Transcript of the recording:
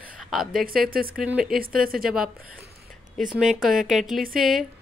आप देख सकते हैं स्क्रीन में इस तरह से जब आप इसमें केटली से।